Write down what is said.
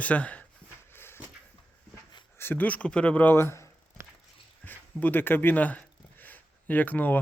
Сідушку перебрали. Буде кабіна як нова.